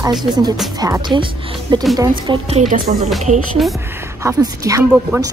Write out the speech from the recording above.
Also wir sind jetzt fertig mit dem Dance Break Dreh. Das war unsere Location. HafenCity Hamburg, U-Bahn.